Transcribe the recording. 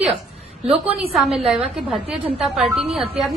લોકોની સામે લાવ્યા કે ભારતીય જનતા પાર્ટીની અત્યારની